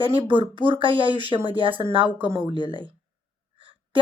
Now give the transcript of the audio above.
त्यांनी भरपूर काही आयुष्यामध्ये असं नाव कमवलेलं आहे.